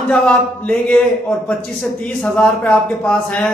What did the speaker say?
जब आप लेंगे और 25 से 30 हजार रुपए आपके पास हैं।